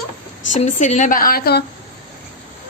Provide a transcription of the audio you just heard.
Şimdi Selin'e ben arkama.